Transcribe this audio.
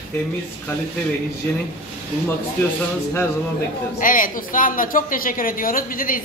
Temiz, kalite ve hijyeni bulmak istiyorsanız her zaman bekleriz. Evet ustamla çok teşekkür ediyoruz. Bizi de.